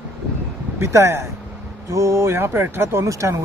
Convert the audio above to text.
बिताया है। जो यहाँ पे 18 तो अनुष्ठान हुए।